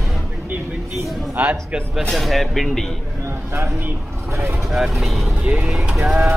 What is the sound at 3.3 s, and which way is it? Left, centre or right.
Speech, right.